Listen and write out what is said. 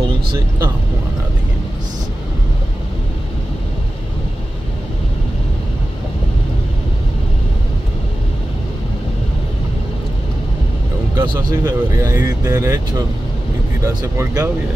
Ponce a Juana Díaz. En un caso así debería ir derecho y tirarse por Gavia.